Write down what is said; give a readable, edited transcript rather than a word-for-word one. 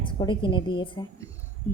করে কিনে দিয়েছে।